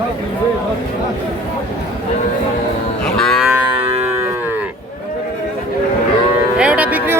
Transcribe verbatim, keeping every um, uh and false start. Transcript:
এই ওটা বিক্রি।